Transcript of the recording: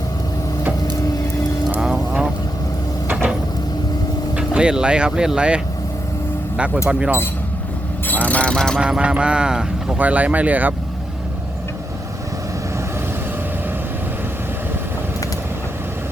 เอา เล่นไหลครับเล่นไหล ดักไว้ก่อนพี่น้อง มามามามามามาค่อยๆไหลไม่เรื่อยครับ